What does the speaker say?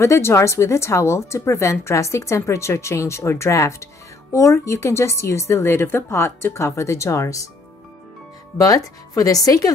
The jars with a towel to prevent drastic temperature change or draft, or you can just use the lid of the pot to cover the jars. But for the sake of